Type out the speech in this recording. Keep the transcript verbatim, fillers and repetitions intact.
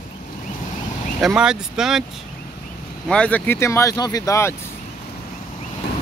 É mais distante, mas aqui tem mais novidades.